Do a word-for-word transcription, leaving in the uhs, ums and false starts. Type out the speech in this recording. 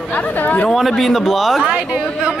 I don't know. You don't want to be in the blog? I do. Film.